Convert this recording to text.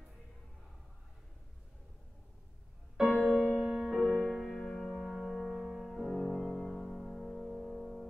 (no speech)